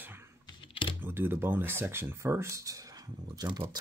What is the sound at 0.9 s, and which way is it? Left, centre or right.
Speech, centre.